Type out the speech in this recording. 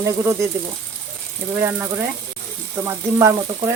গুঁড়ো দিয়ে দেবো। এভাবে রান্না করে তোমার ডিম্মার মতো করে।